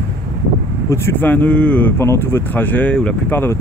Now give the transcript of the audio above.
Au-dessus de 20 nœuds pendant tout votre trajet ou la plupart de votre